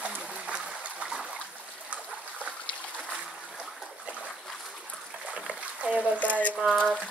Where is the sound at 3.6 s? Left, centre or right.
Right.